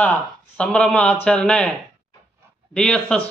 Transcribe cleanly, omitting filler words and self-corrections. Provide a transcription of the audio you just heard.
ಸಂಭ್ರಮ ಆಚರಣೆ DSS.